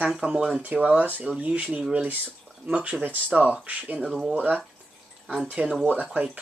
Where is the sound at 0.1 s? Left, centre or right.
Centre.